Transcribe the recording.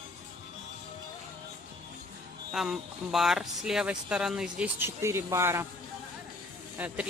Там бар с левой стороны. Здесь 4 бара. 3.